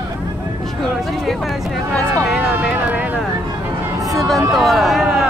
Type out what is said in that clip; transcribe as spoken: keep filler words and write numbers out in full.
新年快乐，新年快乐，没了没了没了，四分多了。